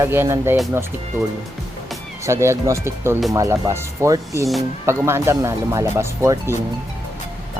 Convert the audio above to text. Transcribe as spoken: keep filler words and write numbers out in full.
Lagyan ng diagnostic tool. Sa diagnostic tool, lumalabas fourteen. Pag umaandar na, lumalabas fourteen.